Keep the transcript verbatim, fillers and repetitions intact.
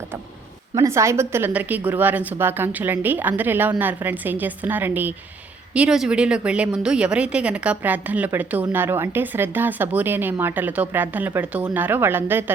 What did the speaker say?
మన సాయి భక్తులందరికీ గురువారం శుభాకాంక్షలండి. అందరూ ఎలా ఉన్నారు ఫ్రెండ్స్? ఏం చేస్తున్నారండి? ఈరోజు వీడియోలోకి వెళ్లే ముందు ఎవరైతే గనక ప్రార్థనలు పెడుతూ ఉన్నారో, అంటే శ్రద్ధ సబూరి అనే మాటలతో ప్రార్థనలు పెడుతూ ఉన్నారో వాళ్ళందరి.